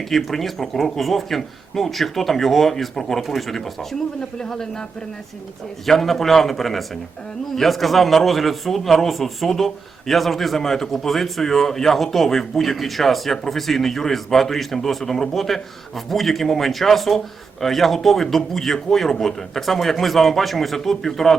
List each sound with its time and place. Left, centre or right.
0.1 s a man's voice: centre
4.2 s speech: centre
5.8 s a man's voice: centre